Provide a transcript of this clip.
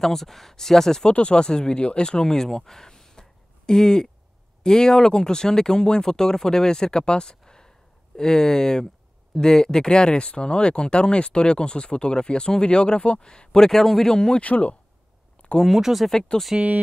Si haces fotos o haces vídeo, es lo mismo. Y he llegado a la conclusión de que un buen fotógrafo debe de ser capaz de crear esto, ¿no? De contar una historia con sus fotografías. Un videógrafo puede crear un vídeo muy chulo, con muchos efectos.